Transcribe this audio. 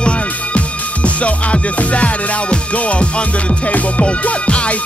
Life. So I decided I would go up under the table for what I